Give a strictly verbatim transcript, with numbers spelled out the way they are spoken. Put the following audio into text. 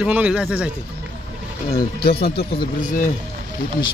Telefon nomeringizni aytsangiz ayting. To'qson to'qqiz bir yuz yetmish.